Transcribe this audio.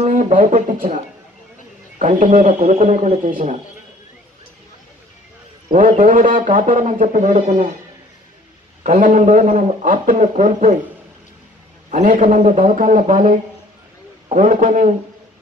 భయపెట్టించిన, కంటి మీద కొనుక్కు లేకుండా చేసిన, ఓ దేవుడా కాపాడమని చెప్పి వేడుకున్నా, కళ్ళ ముందే మనం ఆప్తుల్ని కోల్పోయి అనేక మంది దవాఖాన్ల పాలై కోలుకొని.